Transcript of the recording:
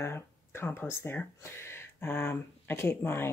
compost there. I keep my